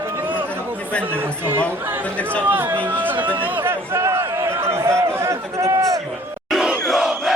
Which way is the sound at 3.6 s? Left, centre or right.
Right.